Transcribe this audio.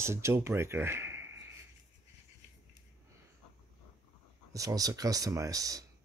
It's a Jawbreaker. It's also customized.